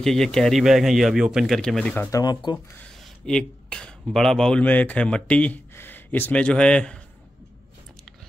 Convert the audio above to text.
ये carry bag है, ये अभी ओपन करके मैं दिखाता हूँ आपको। एक बड़ा बाउल में एक है मट्टी, इसमें जो है।